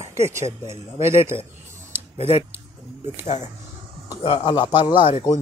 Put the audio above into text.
Che c'è bello, vedete, vedete, allora parlare con.